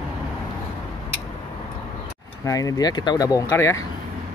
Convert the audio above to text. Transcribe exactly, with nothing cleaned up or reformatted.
Nah, ini dia, kita udah bongkar ya.